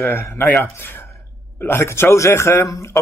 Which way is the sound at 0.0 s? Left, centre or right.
Left.